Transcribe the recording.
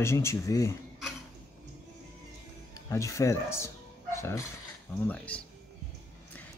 A gente ver a diferença, certo? Vamos lá.